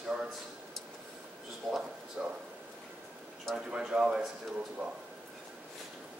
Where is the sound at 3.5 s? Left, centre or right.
Centre.